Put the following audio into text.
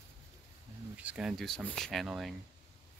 And we're just going to do some channeling.